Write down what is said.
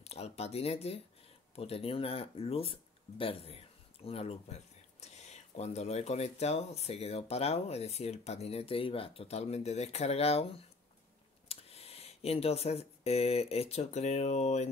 Al patinete, pues tenía una luz verde, una luz verde. Cuando lo he conectado se quedó parado, es decir, el patinete iba totalmente descargado. Y entonces esto creo.